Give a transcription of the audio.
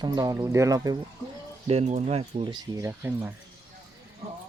ต้องรอรู้เดี๋ยวเราไป เดินวนไหว้ปู่ฤาษีแล้วค่อยมา